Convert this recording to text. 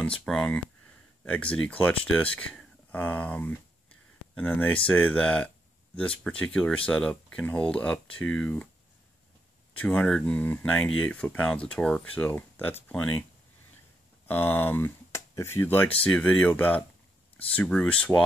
Unsprung Exedy clutch disc. And then they say that this particular setup can hold up to 298 foot-pounds of torque, so that's plenty. If you'd like to see a video about Subaru